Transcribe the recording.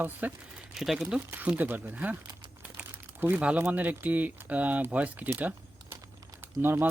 হচ্ছে সেটা কিন্তু শুনতে পারবেন। হ্যাঁ, খুবই ভালো মানের একটি ভয়েস কিট এটা। নর্মাল।